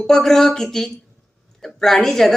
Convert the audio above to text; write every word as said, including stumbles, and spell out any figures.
उपग्रह किती? प्राणी जगत.